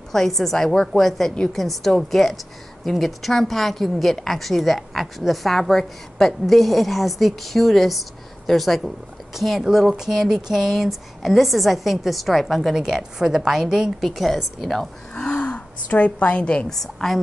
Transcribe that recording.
Places I work with that you can still get. You can get the charm pack, you can get actually the fabric, but it has the cutest, there's like little candy canes, and this is, I think, the stripe I'm going to get for the binding because, you know, stripe bindings.